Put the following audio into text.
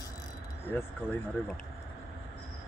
Jest kolejna ryba.